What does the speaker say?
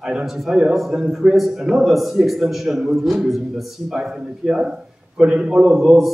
identifiers, then creates another C extension module using the CPython API, calling all of those